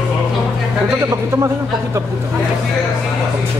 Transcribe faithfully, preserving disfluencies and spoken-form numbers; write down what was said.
Un poquito más, un poquito, poquito.